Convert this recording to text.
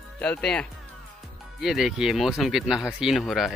चलते हैं। ये देखिए मौसम कितना हसीन हो रहा है।